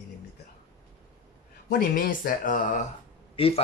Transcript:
What it means that if